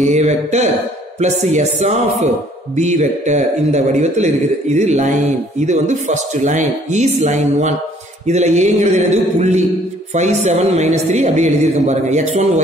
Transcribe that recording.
A vector plus S of B vector இந்த வடிவத்தில் இருக்குது. இது லைன், இது வந்து first line is line 1. இதுல ஏங்கிறது என்னது? புள்ளி 5 7 -3 அப்படி எழுதியிருக்கேன் பாருங்க. x1.